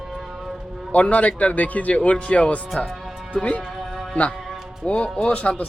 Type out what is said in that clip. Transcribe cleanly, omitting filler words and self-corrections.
অন্য আরেকটার দেখি যে ওর কি অবস্থা। তুমি না, ও শান্ত।